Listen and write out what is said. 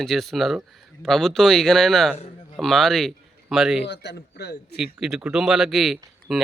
చేస్తున్నారు. ప్రభుత్వం ఇకనైనా మారి మరి ఇటు కుటుంబాలకి.